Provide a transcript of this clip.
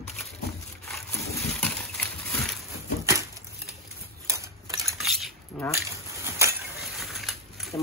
Đó.